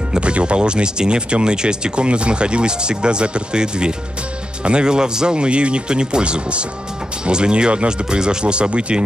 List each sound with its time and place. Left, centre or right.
0.2 s speech: right
7.7 s speech: right
8.1 s speech: right